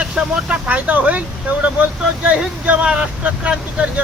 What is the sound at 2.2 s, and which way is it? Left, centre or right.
Speech, right.